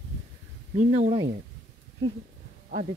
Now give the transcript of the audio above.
みんなおらんよ。あ、出